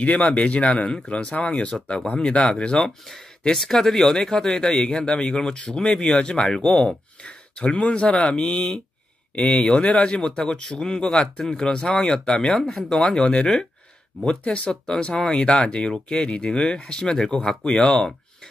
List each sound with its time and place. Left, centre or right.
0.0 s speech: left; by 13.2 s centre
13.2 s speech: centre